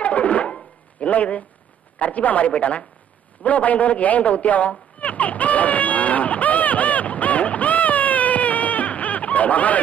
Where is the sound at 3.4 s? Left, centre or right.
Left.